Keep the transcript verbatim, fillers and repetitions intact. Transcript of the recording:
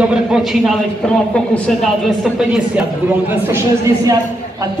Dobre počína, veď v prvom pokuse dal dvestopäťdesiat, v druhom dvestošesťdesiat a